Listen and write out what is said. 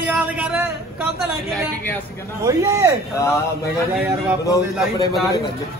याद कर, कल तो लेके गया। वही है। हाँ, मैं कहा यार वापस कपड़े।